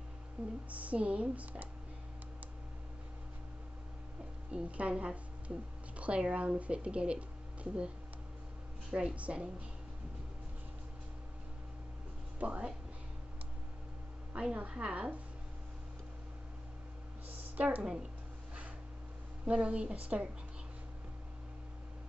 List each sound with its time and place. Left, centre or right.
0.7 s speech: right
4.5 s speech: right
8.9 s speech: right
12.4 s speech: right
14.3 s speech: right
17.3 s a sound: right
19.4 s speech: right